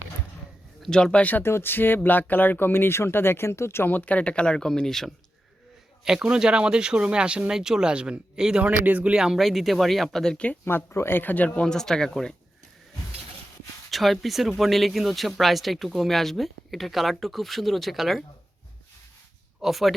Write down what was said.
জলপাইয়ের সাথে হচ্ছে ব্ল্যাক কালার কম্বিনেশনটা দেখেন তো, চমৎকার একটা কালার কম্বিনেশন। এখনও যারা আমাদের শোরুমে আসেন নাই চলে আসবেন। এই ধরনের ড্রেসগুলি আমরাই দিতে পারি আপনাদেরকে মাত্র 1050 টাকা করে। 6 পিসের উপর নিলে কিন্তু হচ্ছে প্রাইসটা একটু কমে আসবে। এটার কালারটা খুব সুন্দর হচ্ছে, colour off white.